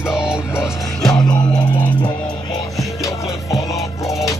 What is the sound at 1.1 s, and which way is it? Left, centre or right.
Music, left.